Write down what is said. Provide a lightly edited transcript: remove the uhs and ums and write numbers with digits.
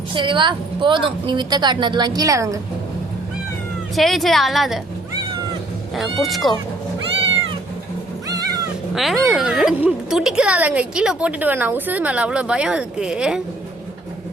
சரி வா, போதும் நீ வித்த காட்டினதெல்லாம், கீழே இறங்கு. சரி சரி, அழாத, புடிச்சுக்கோ. துடிக்கிறாதங்க, கீழே போட்டுட்டு வேணாம். உசுறு மேல அவ்வளோ பயம் இருக்கு.